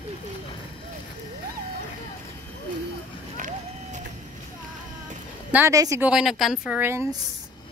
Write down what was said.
Na, day siguro yung nag-conference.